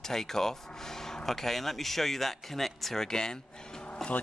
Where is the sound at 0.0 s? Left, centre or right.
Centre.